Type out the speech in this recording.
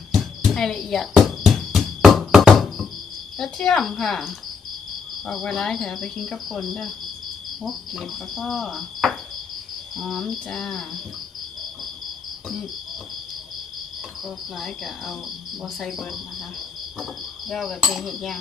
ให้ละเอียด กระเทียมค่ะ ปอกไว้หลายแถวไปกินกับป่นเด้อ หกกีบก็พอ หอมจ้า นี่ ปอกหลายก็เอาบ่ใส่เบิดนะคะ เดี๋ยวเอาไปเฮ็ดอย่าง